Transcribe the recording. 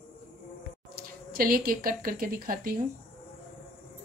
चलिए cake cut करके दिखाती हूँ।